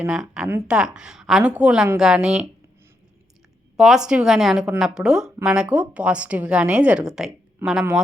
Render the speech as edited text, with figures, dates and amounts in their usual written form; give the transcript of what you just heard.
అంత అనుకూలంగానే పాజిటివ్గానే అనుకున్నప్పుడు మనకు పాజిటివ్గానే జరుగుతాయి. మన.